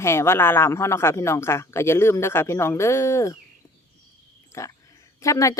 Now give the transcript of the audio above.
แห่วรารามเฮาเนาะค่ะพี่น้องค่ะก็อย่าลืมเด้อค่ะพี่น้องเด้อ ค่ะแคปหน้าจ